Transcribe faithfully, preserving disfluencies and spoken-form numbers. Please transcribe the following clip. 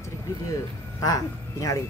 Cerik di dieu. Tah, tingali.